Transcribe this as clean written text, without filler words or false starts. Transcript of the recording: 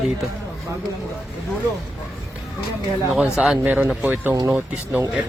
Dito. Na kung saan meron na po itong notice ng